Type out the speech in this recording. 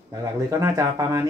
หลักๆเลยก็น่าจะประมาณ